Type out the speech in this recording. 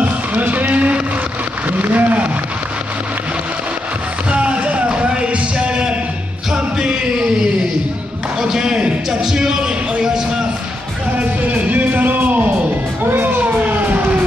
よろしくね。さあ、じゃあ第1試合目完璧。 OK。じゃあ中央にお願いします。対する龍太郎、お願いします。